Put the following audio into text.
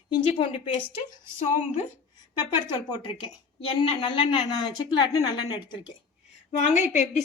இஞ்சி பூண்டு பேஸ்ட்டு, சோம்பு, பெப்பர் தூள் போட்டிருக்கேன். எண்ணெய் நல்லெண்ணெய், நான் சிக்கலாட்டுன்னு நல்லெண்ணெய் எடுத்திருக்கேன். வாங்க இப்போ எப்படி